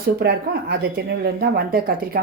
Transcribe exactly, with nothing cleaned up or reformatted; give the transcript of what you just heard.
சூப்பராக இருக்கும். அது திருநெல்வேலியிலேருந்து தான் வந்த கத்திரிக்காய்.